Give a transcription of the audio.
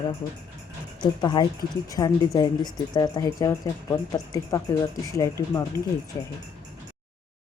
आहोत. तर पहा, किती छान डिझाईन दिसते. तर आता ह्याच्यावरती आपण प्रत्येक पाकळीवरती शिलाई ट्यूब मारून घ्यायची आहे.